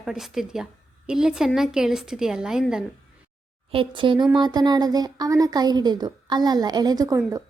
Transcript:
ಪಡಿಸ್ತಿದ್ಯಾ? ಇಲ್ಲೇ ಚೆನ್ನಾಗಿ ಕೇಳಿಸ್ತಿದೆಯಲ್ಲ ಎಂದನು. ಹೆಚ್ಚೇನೂ ಮಾತನಾಡದೆ ಅವನ ಕೈ ಹಿಡಿದು, ಅಲ್ಲಲ್ಲ ಎಳೆದುಕೊಂಡು.